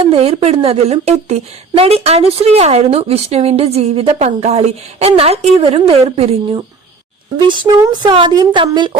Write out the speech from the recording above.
വേർപെടുന്നതിലും എത്തി. നടി അനുശ്രീയായിരുന്നു വിഷ്ണുവിന്റെ ജീവിത പങ്കാളി. എന്നാൽ ഇവരും വേർപിരിഞ്ഞു. വിഷ്ണുവും സ്വാതിയും തമ്മിൽ.